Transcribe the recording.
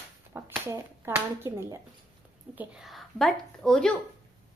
പക്ഷേ കാണിക്കുന്നില്ല. Okay, but ഒരു